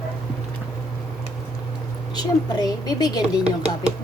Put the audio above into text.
Siyempre, bibigyan din yung kapitbahay.